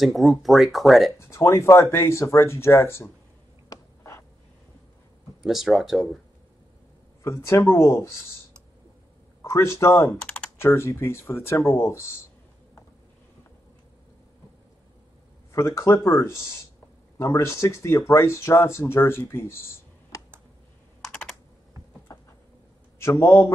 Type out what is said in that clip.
In group break credit. To 25 base of Reggie Jackson. Mr. October. For the Timberwolves, Kris Dunn, jersey piece for the Timberwolves. For the Clippers, number to 60, a Brice Johnson jersey piece. Jamal